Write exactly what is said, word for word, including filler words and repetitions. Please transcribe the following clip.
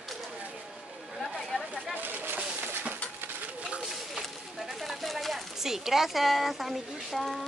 Sí, gracias, amiguita.